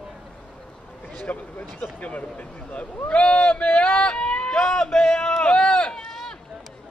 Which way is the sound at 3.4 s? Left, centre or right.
Left.